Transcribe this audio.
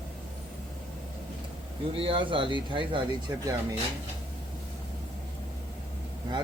ယိုးဒယားစာလေးထိုင်းစာလေးချက်ပြမယ်။ ငါး။